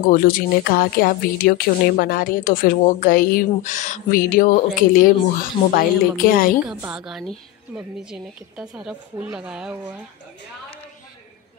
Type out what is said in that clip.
गोलू जी ने कहा कि आप वीडियो क्यों नहीं बना रही हैं, तो फिर वो गई वीडियो के लिए मोबाइल लेके आई। बागानी मम्मी जी ने कितना सारा फूल लगाया हुआ है।